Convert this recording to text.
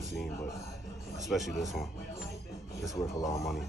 Seen, but especially this one. It's worth a lot of money.